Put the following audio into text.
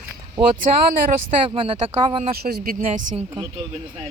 Оця не росте в мене, така вона щось біднесенька. Ну то ви не знаєте.